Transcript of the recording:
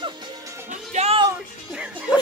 Don't!